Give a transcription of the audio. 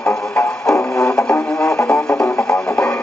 (no speech)